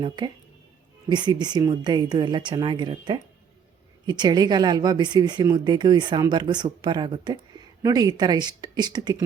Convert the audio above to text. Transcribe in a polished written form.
Okay, ಬಿಸಿ ಬಿಸಿ ಮುದ್ದೆ ಇದು ಎಲ್ಲ ಚೆನ್ನಾಗಿರುತ್ತೆ. ಈ ಚಳಿಗಾಲ ಅಲ್ವಾ, ಬಿಸಿ ಬಿಸಿ ಮುದ್ದೆಗೂ ಈ ಸಾಂಬಾರಿಗೂ ಸೂಪರ್ ಆಗುತ್ತೆ. ನೋಡಿ, ಈ ಥರ ಇಷ್ಟು ಇಷ್ಟು.